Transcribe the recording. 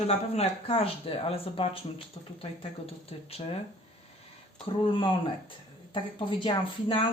Na pewno jak każdy, ale zobaczmy, czy to tutaj tego dotyczy. Król monet. Tak jak powiedziałam, finanse.